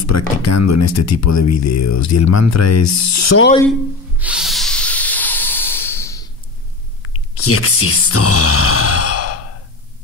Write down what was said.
Practicando en este tipo de videos y el mantra es: soy y existo.